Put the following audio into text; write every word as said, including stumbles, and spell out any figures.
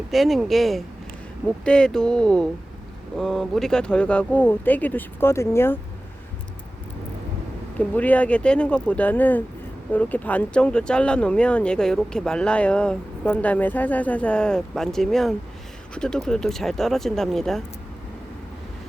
떼는 게 목대에도 어, 무리가 덜 가고 떼기도 쉽거든요. 이렇게 무리하게 떼는 것보다는 이렇게 반 정도 잘라 놓으면 얘가 이렇게 말라요. 그런 다음에 살살살살 만지면 후두둑 후두둑 잘 떨어진답니다.